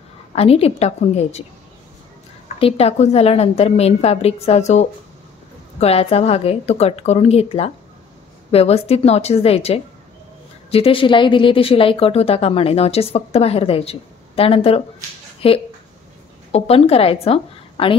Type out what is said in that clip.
आणि टिप टाकून घ्यायची. टिप टाकून झाल्यानंतर मेन फॅब्रिकचा जो गळ्याचा भाग आहे तो कट करून घेतला. व्यवस्थित नॉचेस द्यायचे. जिथे शिलाई दिली ती शिलाई कट होता कामा नये, नॉचेस फक्त बाहेर द्यायचे. त्यानंतर हे ओपन करायचं आणि